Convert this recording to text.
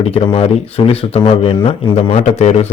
பிடிக்கிற மாதிரி சுழி சுத்தமாக வேணும்னா இந்த மாட்டை தேர்வு.